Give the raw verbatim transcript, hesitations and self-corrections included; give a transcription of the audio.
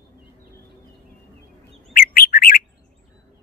(no speech)